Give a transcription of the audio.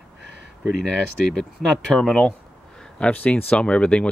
Pretty nasty, but not terminal. I've seen some where everything was